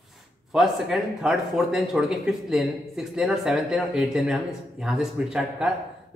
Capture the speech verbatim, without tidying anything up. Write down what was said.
First, second, third, fourth lane छोड़ के fifth lane, six लेन और सेवन्थ लेन और एट्थ लेन में हम यहाँ से स्पीड चार्ट का।